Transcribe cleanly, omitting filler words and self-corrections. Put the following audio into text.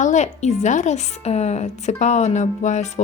Але і зараз Ципао набуває свого.